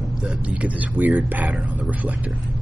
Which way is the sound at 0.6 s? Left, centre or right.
Right.